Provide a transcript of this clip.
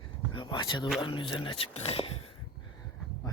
Bahçe duvarının üzerine çıktık.